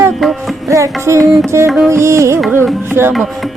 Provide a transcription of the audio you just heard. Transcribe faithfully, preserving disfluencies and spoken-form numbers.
రక్షించెను ఈ వృక్షము.